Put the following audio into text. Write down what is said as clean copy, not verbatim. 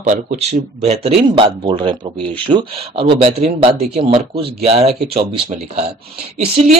पर कुछ बेहतरीन बात बोल रहे हैं प्रभु यीशु, और वो बेहतरीन बात देखिए मरकुस 11:24 में लिखा है, इसलिए।